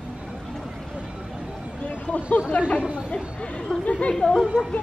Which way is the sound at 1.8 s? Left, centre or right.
Left.